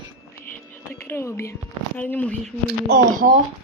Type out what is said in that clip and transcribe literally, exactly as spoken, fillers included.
Wiem, ja tak robię. Ale nie musisz mi mówić. Oho.